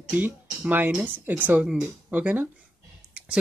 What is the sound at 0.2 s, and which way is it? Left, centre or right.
Speech, right.